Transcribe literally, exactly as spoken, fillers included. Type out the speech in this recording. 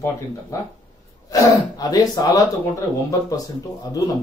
Important ಅಲ್ಲ. ಅದೇ ಸಾಲ ತಗೊಂಡ್ರೆ ಒಂಬತ್ತು ಪರ್ಸೆಂಟ್, ಅದು ನಮ್ಗೆ.